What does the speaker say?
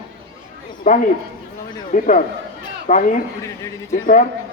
বাহির ভিতর, বাহির ভিতর।